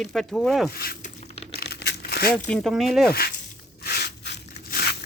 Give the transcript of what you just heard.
กินปลาทูเร็ว เร็วกินตรงนี้เร็ว